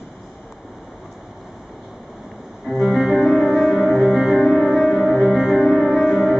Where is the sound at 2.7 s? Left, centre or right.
Centre.